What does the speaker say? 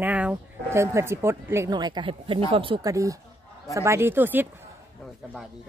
นาวเทิงเพิ่นสิปลดเล็กน้อยก็ให้เพิ่นมีความสุขก็ดี สบายดีตู้ซิด โดยสบายดี.